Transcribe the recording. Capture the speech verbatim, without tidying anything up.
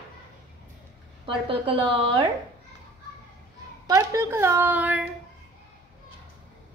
Purple color, purple color.